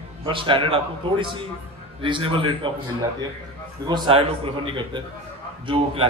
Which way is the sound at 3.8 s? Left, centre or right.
Centre.